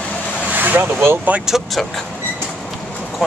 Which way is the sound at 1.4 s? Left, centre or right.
Centre.